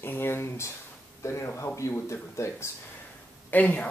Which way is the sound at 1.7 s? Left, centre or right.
Left.